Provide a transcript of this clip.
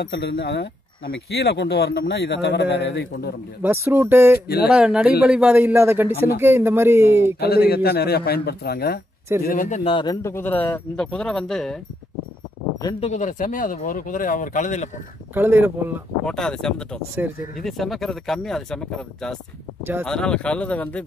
இருந்து அதை நம்ம கீழே கொண்டு வரணும்னா இதை தவிர வேற எதையும் கொண்டு வர முடியாது. பஸ் ரூட்டு, நடைபழி பாதை இல்லாத கண்டிஷனுக்கு இந்த மாதிரி கழுதையை தான் நிறைய பயன்படுத்துறாங்க. சரி. இது வந்து நான் ரெண்டு குதிரை, இந்த குதிரை வந்து ரெண்டு குதிரை செமையா, அது ஒரு குதிரை அவர் கழுதையில போடலாம். கழுதையில போடலாம். போட்டால் அது செமந்துட்டு வந்துரும். சரி சரி. இது செமக்கிறது கம்மி, அது செமக்கிறது ஜாஸ்தி. ஜாஸ்தி. அதனால கழுதை வந்து.